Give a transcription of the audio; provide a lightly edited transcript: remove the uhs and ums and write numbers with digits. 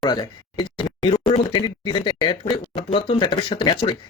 করা যায়। এই যে মিররের মধ্যে ট্রেন্ডি ডিজাইনটা অ্যাড করে ওনার পুরাতন সেটআপের সাথে ম্যাচ করে।